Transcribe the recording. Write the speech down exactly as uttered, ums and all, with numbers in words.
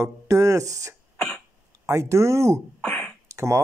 This? I do. Come on.